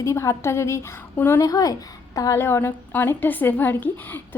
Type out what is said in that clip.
ভাতটা যদি উনুনে হয় তাহলে অনেকটা সেফ আর কি। তো।